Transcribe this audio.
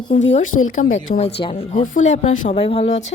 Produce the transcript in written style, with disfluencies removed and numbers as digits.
Viewers, welcome back to my channel. Hopefully আপনারা সবাই ভালো আছেন।